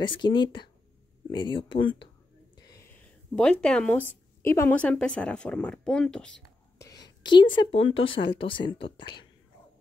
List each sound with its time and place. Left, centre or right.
0.0 s speech: centre
2.5 s whispering: centre
3.3 s speech: centre
6.9 s speech: centre